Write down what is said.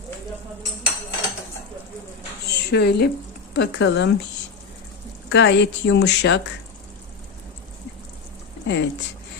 Şöyle bakalım. Gayet yumuşak. Evet.